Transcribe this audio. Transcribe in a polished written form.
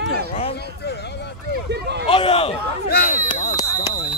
Oh, yeah.